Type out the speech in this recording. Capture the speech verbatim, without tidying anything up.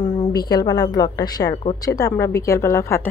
বিকেলবেলা ব্লগটা শেয়ার করছি। তো আমরা বিকেলবেলা ফাতে।